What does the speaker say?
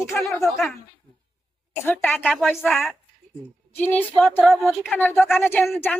মুদিখানার দোকান, টাকা পয়সা জিনিসপত্র মুদিখানার দোকানে।